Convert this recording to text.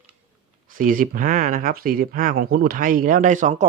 45นะครับ45ของคุณอุทัยอีกแล้วได้2กล่อง